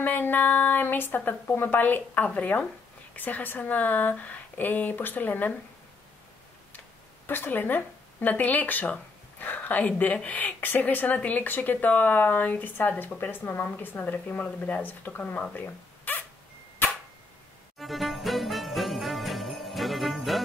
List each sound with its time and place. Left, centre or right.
0.0 s speech: left
7.2 s speech: left
15.6 s zipper: left
17.7 s jingle bell: centre